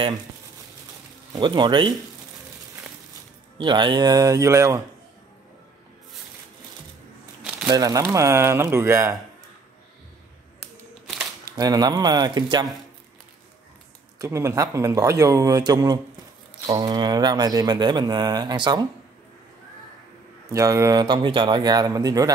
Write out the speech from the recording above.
Em một ít ngò rí với lại dưa leo. Đây là nấm đùi gà, đây là nấm kim châm. Chút nữa mình hấp mình bỏ vô chung luôn. Còn rau này thì mình để mình ăn sống. Giờ trong khi chờ đợi gà thì mình đi rửa rau.